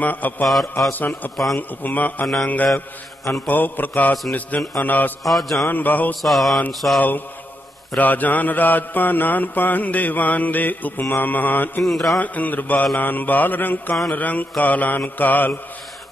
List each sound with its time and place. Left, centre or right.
0.0 s mantra: left
1.3 s mantra: centre
1.6 s mantra: left
5.2 s mantra: centre
5.7 s mantra: left
6.2 s mantra: centre
7.0 s mantra: left
11.8 s mantra: centre
12.2 s mantra: left